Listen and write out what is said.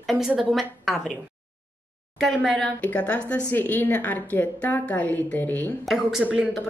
Εμείς θα τα πούμε αύριο. Καλημέρα. Η κατάσταση είναι αρκετά καλύτερη. Έχω ξεπλύνει το